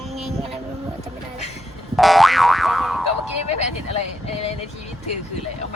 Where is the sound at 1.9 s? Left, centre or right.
Centre.